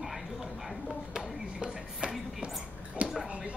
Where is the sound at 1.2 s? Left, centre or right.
Centre.